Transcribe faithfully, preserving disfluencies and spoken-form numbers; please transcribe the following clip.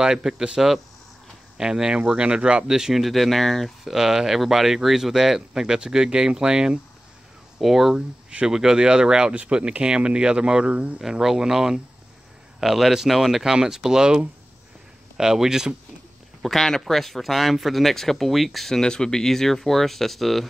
I picked this up, and then we're gonna drop this unit in there if uh, everybody agrees with that. I think that's a good game plan. Or should we go the other route, just putting the cam in the other motor and rolling on? Uh, let us know in the comments below. Uh, we just, we're kind of pressed for time for the next couple weeks, and this would be easier for us. That's the